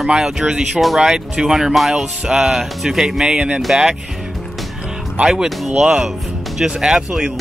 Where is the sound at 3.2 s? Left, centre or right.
Right.